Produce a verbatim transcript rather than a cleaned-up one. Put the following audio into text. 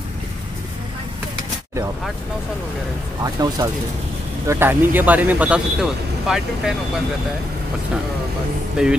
अरे आप आठ नौ साल हो गया। आठ नौ साल से। तो टाइमिंग के बारे में बता सकते हो? Five to ten open रहता है. अच्छा. तो.